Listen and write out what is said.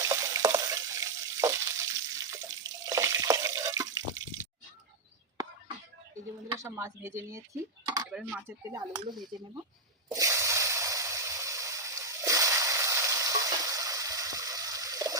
এই যে বন্ধুরা, সব মাছ ভেজে নিয়েছি। এবারে মাছের তেলে আলুগুলো ভেজে নেব।